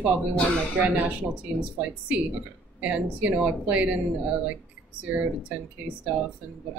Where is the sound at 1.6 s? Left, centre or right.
Right.